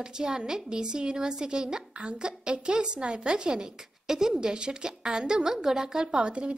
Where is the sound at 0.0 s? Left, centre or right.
Right.